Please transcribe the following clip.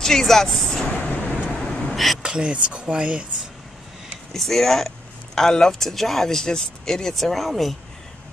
Jesus. Clear, it's quiet. You see that? I love to drive. It's just idiots around me.